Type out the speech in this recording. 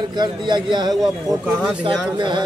कर दिया गया है, वह फोटो भी साथ में है।